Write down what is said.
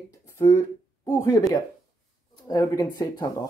Für Bauchübungen. Übrigens, seit halt.